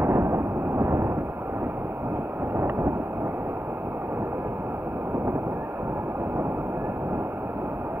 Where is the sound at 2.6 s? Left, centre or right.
Right.